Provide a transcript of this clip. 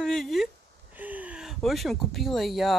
Беги. В общем, купила я.